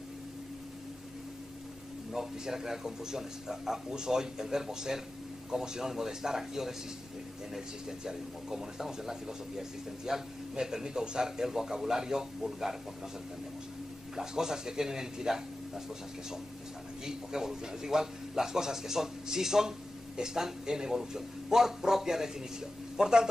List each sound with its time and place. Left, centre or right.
2.1 s a man's voice: centre
14.1 s a man's voice: centre
17.0 s a man's voice: centre